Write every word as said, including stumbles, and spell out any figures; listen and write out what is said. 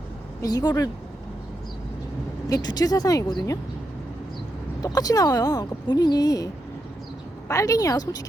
이거를 이게 주체 사상이거든요. 똑같이 나와요. 그러니까 본인이 빨갱이야, 솔직히.